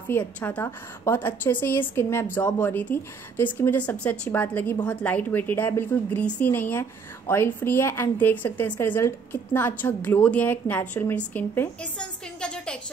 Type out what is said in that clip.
अच्छा था, बहुत अच्छे से ये स्किन में एब्जॉर्ब हो रही थी। तो इसकी मुझे सबसे अच्छी बात लगी, बहुत लाइट वेटेड है, बिल्कुल ग्रीसी नहीं है, ऑयल फ्री है। एंड देख सकते हैं इसका रिजल्ट कितना अच्छा ग्लो दिया है एक नेचुरल मेरी स्किन पे। इस सनस्क्रीन का जो टेक्सचर